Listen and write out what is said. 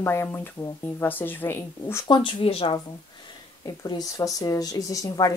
Também é muito bom. E vocês veem os quantos viajavam. E por isso vocês existem várias.